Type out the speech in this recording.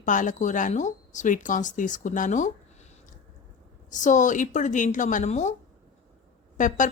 పాలకూరను sweet corns తీసుకున్నాను. So ఇప్పుడు దీంట్లో మనము పెప్పర్